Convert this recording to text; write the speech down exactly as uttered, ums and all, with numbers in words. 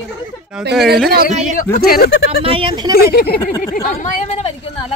അമ്മായിയമ്മനെ ഭരിക്കുന്ന.